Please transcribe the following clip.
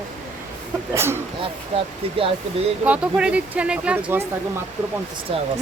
এই যে দেখেন, একটা থেকে আরেকটা বেরিয়ে এগুলো কত করে ভিডিও দিচ্ছেন এগুলো আজকে? আপনাদের গজ থাকবে মাত্র 50 টাকা গজ।